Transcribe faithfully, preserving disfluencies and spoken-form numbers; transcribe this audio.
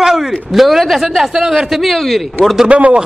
Wuxuu yidhi dowladda saddex sano hertamiyuu yidhi. War durbama.